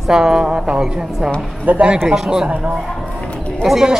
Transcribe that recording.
Sa tawag dyan, sa immigration. Sa ano. Kasi